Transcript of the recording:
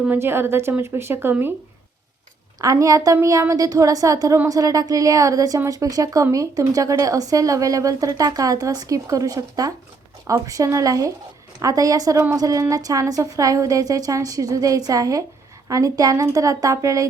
म्हणजे अर्धा चमचपेक्षा कमी. आणि आता मी यामध्ये थोडासा अथर्व मसाला टाकलेला आहे, अर्धा चमचपेक्षा कमी. तुमच्याकडे असेल अवेलेबल तर टाका अथवा स्किप करू शकता, ऑप्शनल आहे. आता या सर्व मसाल्यांना छान असं फ्राय होऊ द्यायचं आहे, छान शिजू द्यायचं आहे. आणि त्यानंतर आता आपल्याला